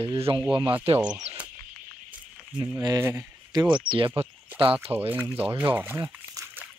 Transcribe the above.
Rong ua mà tiểu tiêu tiệp ta thổi rõ rõ nữa.